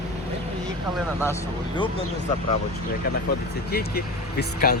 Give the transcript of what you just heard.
Ми приїхали на нашу улюблену заправочку, яка знаходиться тільки в Вісконсині.